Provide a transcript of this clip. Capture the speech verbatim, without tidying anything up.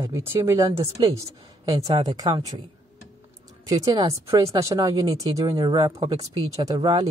With two million displaced inside the country. Putin has praised national unity during a rare public speech at a rally.